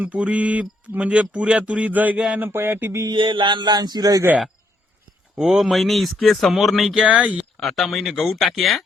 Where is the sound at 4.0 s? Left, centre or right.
Right.